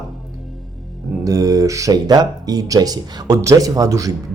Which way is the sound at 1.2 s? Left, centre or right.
Right.